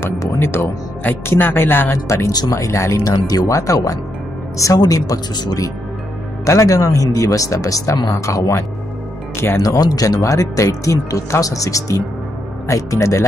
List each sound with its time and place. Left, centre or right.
0.4 s speech: left
2.0 s speech: left
3.0 s speech: left
6.4 s speech: left
9.6 s speech: left